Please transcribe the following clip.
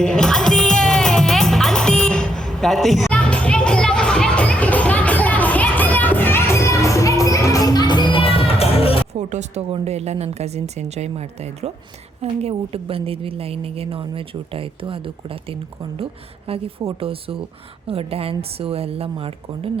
Photos ತೊಗೊಂಡು ಎಲ್ಲ ನನ್ನ ಕಸಿನ್ಸ್ ಎಂಜಾಯ್ ಮಾಡ್ತಾಯಿದ್ರು. ಹಾಗೆ ಊಟಕ್ಕೆ ಬಂದಿದ್ವಿ ಲೈನಿಗೆ. ನಾನ್ ವೆಜ್ ಊಟ ಇತ್ತು, ಅದು ಕೂಡ ತಿನ್ಕೊಂಡು ಹಾಗೆ ಫೋಟೋಸು, ಡ್ಯಾನ್ಸು ಎಲ್ಲ ಮಾಡಿಕೊಂಡು.